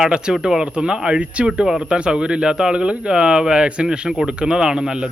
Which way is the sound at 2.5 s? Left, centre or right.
Right.